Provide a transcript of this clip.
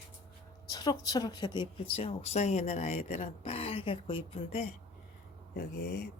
초록초록해도 이쁘죠? 옥상에 있는 아이들은 빨갛고 이쁜데 여기.